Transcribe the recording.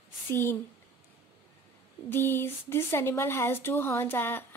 Seen. This animal has two horns.